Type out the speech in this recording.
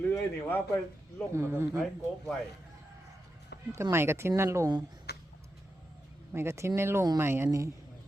เลื่อยนี่ว่าไปลงแล้วก็ไถกบไว้ จะใหม่กระทินนั่นลง ใหม่กระทินในลงใหม่อันนี้